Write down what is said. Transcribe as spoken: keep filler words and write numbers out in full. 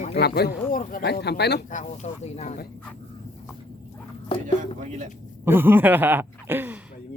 กลับเลย ไปทำไปเนาะ เดี๋ยวจะว่างี้แหละ